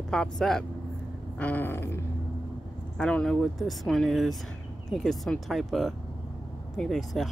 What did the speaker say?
Pops up. I don't know what this one is. I think it's some type of, I think they said